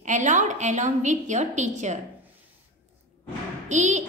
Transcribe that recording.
aloud along with your teacher. E.